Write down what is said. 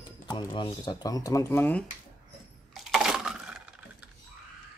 Teman-teman, kita tuang teman-teman.